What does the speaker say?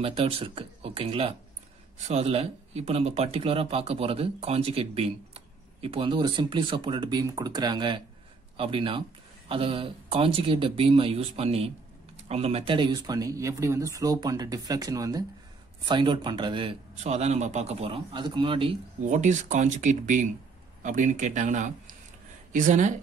Methods இருக்குது, ஓகேங்களா? So அதில் இப்போ நம்ம பர்டிகுலராக பார்க்க போகிறது கான்ஜுகேட் பீம். இப்போ வந்து ஒரு simply supported beam கொடுக்குறாங்க அப்படின்னா அதை கான்ஜுகேட் பீமை யூஸ் பண்ணி, அந்த மெத்தடை யூஸ் பண்ணி எப்படி வந்து slope and deflection வந்து ஃபைண்ட் அவுட் பண்ணுறது, ஸோ அதான் நம்ம பார்க்க போகிறோம். அதுக்கு முன்னாடி what is conjugate beam அப்படின்னு கேட்டாங்கன்னா, is an